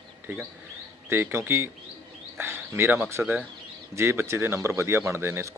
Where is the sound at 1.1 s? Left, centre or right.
Right.